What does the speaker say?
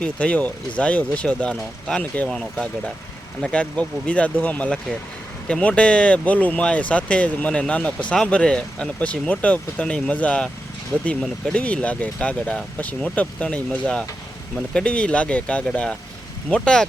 થયો એ જાયો જશોદાનો કાન કહેવાનો કાગડા. અને કાક બાપુ બીજા દોહામાં લખે કે મોઢે બોલું માય સાથે જ મને નાનપ સાંભળે, અને પછી મોટપ તણી મજા બધી મને કડવી લાગે કાગડા. પછી મોટપ તણી મજા મને કડવી લાગે કાગડા. મોટા.